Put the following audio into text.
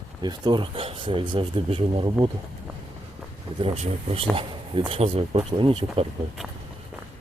Вівторок, все як завжди, біжу на роботу. Відразу як пройшла ніч у Харкові.